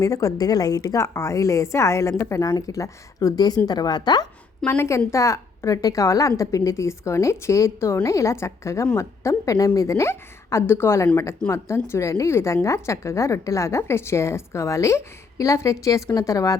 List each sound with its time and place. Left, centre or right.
0.0 s a woman's voice: left
3.7 s a woman's voice: left
4.8 s a woman's voice: left